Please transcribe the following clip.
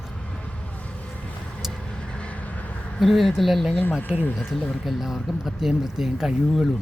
ഒരു വിധത്തിലല്ലെങ്കിൽ മറ്റൊരു വിധത്തിൽ അവർക്കെല്ലാവർക്കും പ്രത്യേകം പ്രത്യേകം കഴിവുകളുണ്ട്.